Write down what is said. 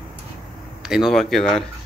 Ahí nos va a quedar.